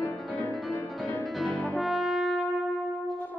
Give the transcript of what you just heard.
(no speech)